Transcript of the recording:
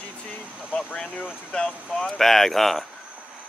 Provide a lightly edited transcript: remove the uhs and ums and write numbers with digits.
GT, I bought brand new in 2005. It's bagged, huh?